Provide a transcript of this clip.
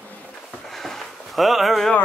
Well, here we are.